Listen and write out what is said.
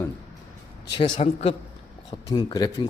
최상급 코팅 그래핀.